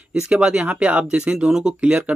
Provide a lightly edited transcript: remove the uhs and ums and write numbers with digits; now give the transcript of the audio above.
इसके बाद यहाँ पे आप जैसे ही दोनों को क्लियर कर